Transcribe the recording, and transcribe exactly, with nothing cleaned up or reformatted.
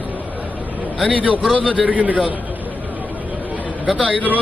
అని ఇది ఒక రోజులో జరిగింది కాదు. గత ఐదు రోజులు.